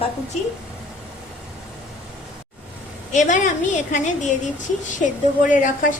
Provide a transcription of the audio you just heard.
কুচি। এবার আমি এখানে দিয়ে দিচ্ছি সেদ্ধ করে রাখা।